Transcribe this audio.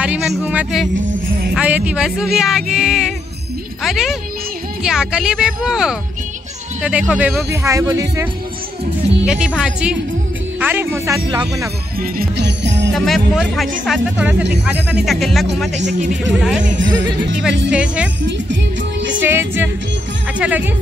मन घूमत है और ये वसु भी आगे। अरे क्या कली बेबो, तो देखो बेबो भी हाय बोली से। ये भांची, अरे मोर साथ ब्लॉग बनाबो तो मैं मोर भांची साथ में थोड़ा सा दिखा देता, नहीं तो अकेला घूमत ऐसे की भी बोला है नहीं। बार स्टेज है, स्टेज अच्छा लगी।